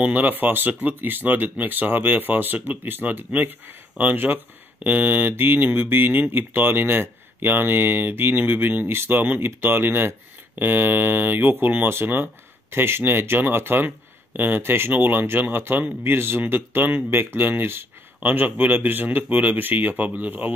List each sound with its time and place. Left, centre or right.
0.0 s speech: right
16.0 s speech: right